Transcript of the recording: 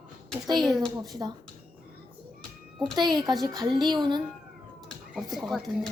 꼭대기에서 봅시다. 꼭대기까지 갈 이유는 없을 것 같은데.